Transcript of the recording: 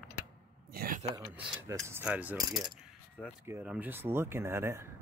Yeah, that's as tight as it'll get. So that's good. I'm just looking at it.